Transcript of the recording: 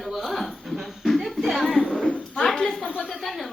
నువ్వు చెప్తే బాటిల్ వేసుకొని పోతే.